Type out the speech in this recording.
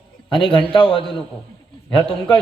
आणि घंटा वाजू नको. ह्या तुमका.